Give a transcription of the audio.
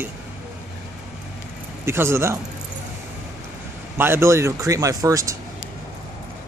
Because of them. My ability to create my first